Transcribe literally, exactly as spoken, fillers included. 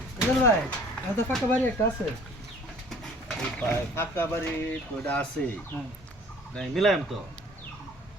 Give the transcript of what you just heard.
বুঝলেন ভাই, আমাদের ফাঁকা বাড়ি একটা আছে। আরে ভাই, ফাঁকা বাড়ি তো এটা আছে। হ্যাঁ। নাই মিলাম তো।